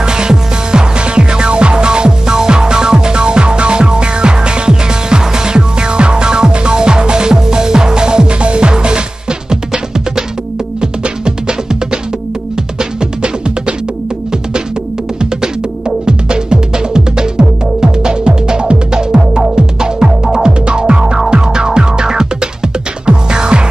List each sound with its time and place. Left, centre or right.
0.0 s music: right
9.5 s music: centre
16.1 s music: right